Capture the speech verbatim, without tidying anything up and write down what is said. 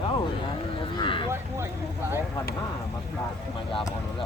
สองพันห้า มามายามเอาแล้ว.